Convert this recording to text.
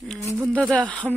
Bunda da hamur.